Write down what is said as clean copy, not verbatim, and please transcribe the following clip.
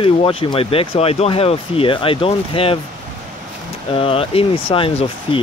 Watching my back, so I don't have a fear. I don't have any signs of fear.